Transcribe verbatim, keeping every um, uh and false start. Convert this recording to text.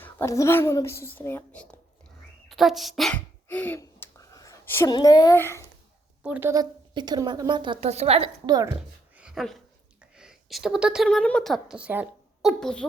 Bu arada ben bunu bir süsleme yapmıştım. Tutaç işte. Şimdi burada da bir tırmalama tahtası var. Doğru. İşte bu da tırmalama tahtası yani. Upuzun.